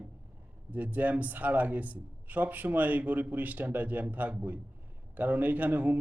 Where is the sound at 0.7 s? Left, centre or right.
Right.